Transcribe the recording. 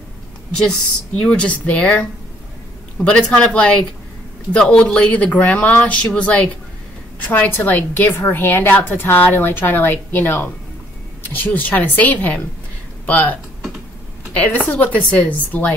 Just, you were just there. But it's kind of like the old lady, the grandma, she was like trying to like give her hand out to Todd and like trying to like, you know, she was trying to save him. But this is what this is like.